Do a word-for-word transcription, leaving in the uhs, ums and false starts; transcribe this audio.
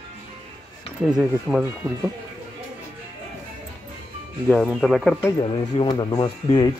Ahí se ve que está más oscurito. Ya voy a montar la carpa y ya les sigo mandando más videitos.